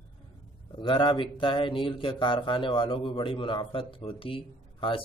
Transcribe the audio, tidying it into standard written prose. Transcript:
गरा बिकता है। नील के कारखाने वालों को बड़ी मुनाफत होती हासिल।